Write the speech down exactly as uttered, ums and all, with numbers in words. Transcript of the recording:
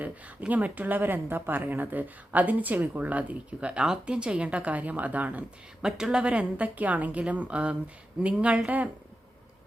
അല്ലെങ്കിൽ മറ്റുള്ളവരെന്താ പറയണത്, അതിന് ചെവി കൊള്ളാതിരിക്കുക. ആദ്യം ചെയ്യേണ്ട കാര്യം അതാണ്. മറ്റുള്ളവരെന്തൊക്കെയാണെങ്കിലും നിങ്ങളുടെ